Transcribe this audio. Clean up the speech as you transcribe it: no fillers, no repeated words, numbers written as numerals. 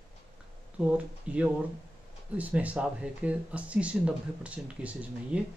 तो और ये और इसमें हिसाब है कि 80 से 90% केसेज में ये।